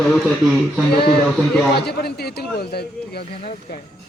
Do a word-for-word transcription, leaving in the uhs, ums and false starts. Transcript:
साठी संघाची धावसंख्या एक वाजेपर्यंत येतील बोलतायत, घेणार काय?